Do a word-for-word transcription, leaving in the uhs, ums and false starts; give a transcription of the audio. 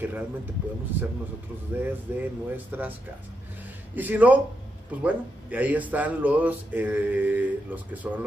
Que realmente podemos hacer nosotros desde nuestras casas. Y si no, pues bueno, de ahí están los, eh, los que son.